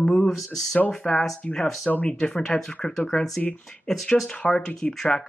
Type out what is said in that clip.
Moves so fast, you have so many different types of cryptocurrency, it's just hard to keep track.